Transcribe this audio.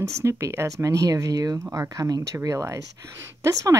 Snoopy, as many of you are coming to realize. This one